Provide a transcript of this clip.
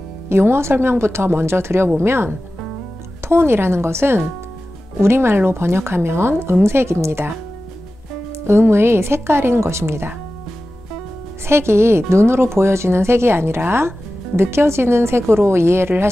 용어 설명부터 먼저 드려보면 톤이라는 것은 우리말로 번역하면 음색입니다. 음의 색깔인 것입니다. 색이 눈으로 보여지는 색이 아니라 느껴지는 색으로 이해를